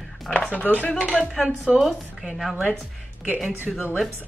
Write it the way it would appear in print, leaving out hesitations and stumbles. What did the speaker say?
So those are the lip pencils. Okay, now let's get into the lips.